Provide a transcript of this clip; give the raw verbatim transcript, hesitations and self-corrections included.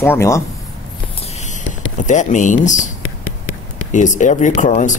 Formula. What that means is every occurrence.